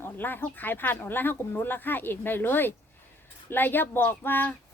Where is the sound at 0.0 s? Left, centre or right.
Left.